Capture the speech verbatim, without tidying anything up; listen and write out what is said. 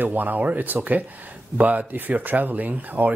One hour, it's okay. But if you're traveling or